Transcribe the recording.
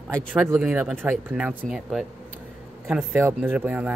I tried looking it up and tried pronouncing it, but kind of failed miserably on that.